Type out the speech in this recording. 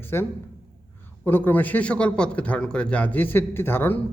অনুক্রমে সেই সকল পদকে ধারণ করে যা জি সেটটি ধারণ।